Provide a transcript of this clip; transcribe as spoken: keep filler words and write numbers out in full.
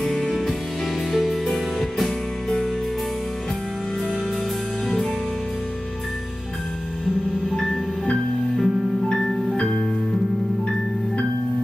(no speech)